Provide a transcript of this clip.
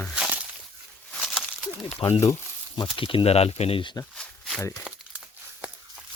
పండు మక్కి కింద రాలిపోయినాయి చూసిన అది.